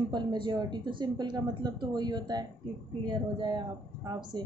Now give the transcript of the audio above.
Simple majority, तो simple का मतलब तो वही होता है कि क्लियर हो जाए आपसे।